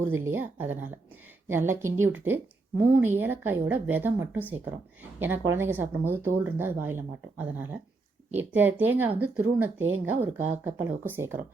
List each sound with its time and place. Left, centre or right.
0.2 s a woman's voice: centre
9.7 s speech: right
10.6 s a woman's voice: centre